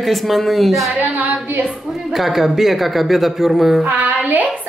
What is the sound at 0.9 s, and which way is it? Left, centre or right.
Speech, right.